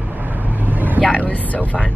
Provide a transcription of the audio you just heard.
Yeah, it was so fun.